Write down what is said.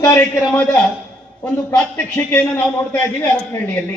ಕಾರ್ಯಕ್ರಮದ ಒಂದು ಪ್ರಾತ್ಯಕ್ಷಿಕೆಯನ್ನು ನಾವು ನೋಡ್ತಾ ಇದ್ದೀವಿ ಹರಪನಹಳ್ಳಿಯಲ್ಲಿ.